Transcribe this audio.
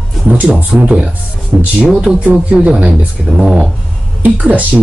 もちろんその通りなんです。需要と供給ではないんですけども、いくら信